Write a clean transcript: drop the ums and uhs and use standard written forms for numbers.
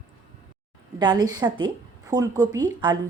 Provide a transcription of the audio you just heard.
ডালের সাথে ফুলকপি, আলু।